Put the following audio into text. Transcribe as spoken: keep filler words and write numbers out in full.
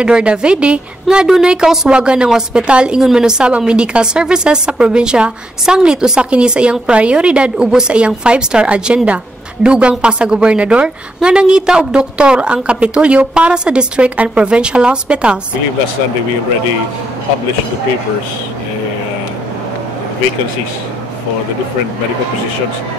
Davide nga dunay kauswagan ng ospital ingon man usab ang medical services sa probinsya sanglit usa kini sa iyang prioridad ubos sa iyang five-star agenda. Dugang pa sa gobernador nga nangita og doktor ang Kapitolyo para sa district and provincial hospitals. I believe last Sunday we already published the papers, uh, vacancies for the different medical positions.